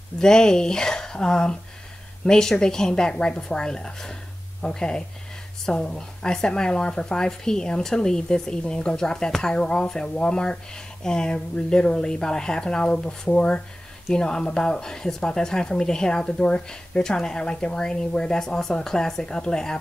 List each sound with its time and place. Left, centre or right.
0.2 s speech: centre